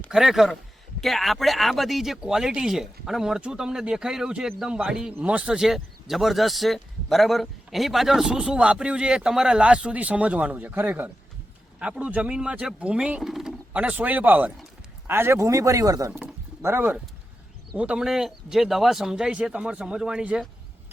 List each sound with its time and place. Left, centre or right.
0.1 s a man's voice: centre
5.5 s a man's voice: centre; by 11.1 s right
11.8 s a man's voice: right; by 13.6 s centre
13.7 s speech: right
15.0 s speech: right
17.7 s a man's voice: centre